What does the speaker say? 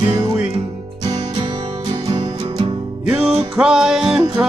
You weak. You cry and cry.